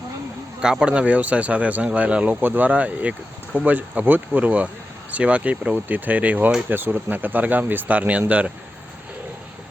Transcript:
કાપડના વ્યવસાય સાથે સંકળાયેલા લોકો દ્વારા એક ખૂબ જ અભૂતપૂર્વ સેવાકીય પ્રવૃત્તિ થઈ રહી હોય તે સુરતના કતારગામ વિસ્તારની અંદર.